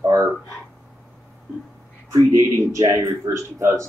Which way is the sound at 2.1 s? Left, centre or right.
Right.